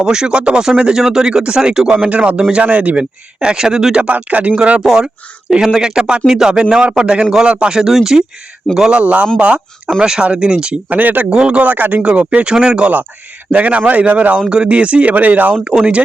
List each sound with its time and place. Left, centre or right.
0.0 s speech: centre
2.0 s speech: right
4.0 s speech: right
4.8 s speech: centre
7.8 s speech: centre
9.0 s speech: right
10.8 s speech: right
11.3 s speech: centre
11.6 s speech: right
12.0 s speech: right
13.5 s speech: right